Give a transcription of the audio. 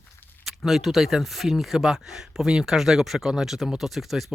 No i tutaj ten filmik chyba powinien każdego przekonać, że ten motocykl to jest po